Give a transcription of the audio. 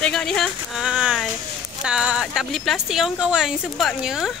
Tengok ni ha. Tak beli plastik kawan-kawan sebabnya.